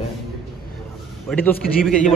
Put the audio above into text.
बड़ी तो उसकी जीभ ये।